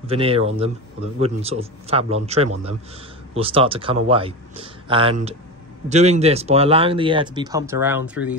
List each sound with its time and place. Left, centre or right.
0.0 s a man's voice: centre